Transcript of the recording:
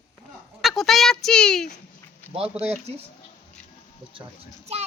কোথায় যাচ্ছিস? বল, কোথায় যাচ্ছিস? আচ্ছা।